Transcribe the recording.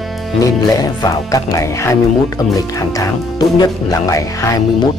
Nên lễ vào các ngày 21 âm lịch hàng tháng, tốt nhất là ngày 21.